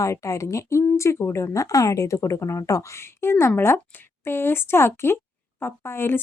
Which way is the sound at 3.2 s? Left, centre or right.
Left.